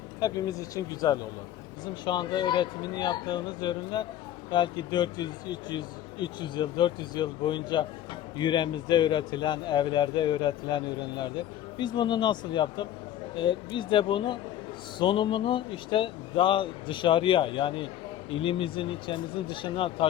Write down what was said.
Hepimiz için güzel olur. Bizim şu anda üretimini yaptığımız ürünler belki 400, 300, 300 yıl, 400 yıl boyunca yöremizde üretilen, evlerde üretilen ürünlerdir. Biz bunu nasıl yaptık? Biz de bunu sunumunu işte daha dışarıya, yani ilimizin, ilçemizin dışına.